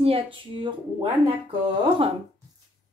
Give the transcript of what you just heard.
Signature ou un accord.